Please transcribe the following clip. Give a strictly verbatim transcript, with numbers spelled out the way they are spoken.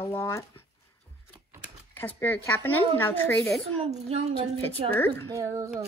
A lot. Kasperi Kapanen, now traded Some of the young to ones, which I'll Pittsburgh. put there. Those are